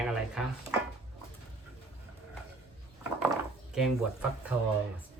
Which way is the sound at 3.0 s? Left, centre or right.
Centre.